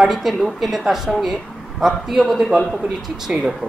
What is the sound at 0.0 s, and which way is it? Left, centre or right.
A man's voice, centre.